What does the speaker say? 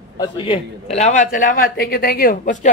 O sige. Salamat, salamat. Thank you, thank you. Boss Choi.